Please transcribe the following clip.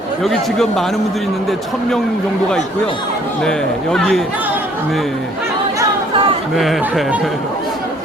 여기 지금 많은 분들이 있는데 1,000명 정도가 있고요. 네, 여기 네. 네.